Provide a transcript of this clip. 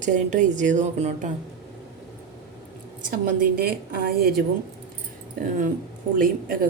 തീർച്ചയായും ട്രൈ ചെയ്ത് നോക്കണം കേട്ടോ. ചമ്മന്തിന്റെ ആ എരിവും പുളിയും ഒക്കെ.